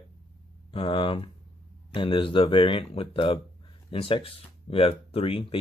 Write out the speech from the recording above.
And there's the variant with the insects. We have 3.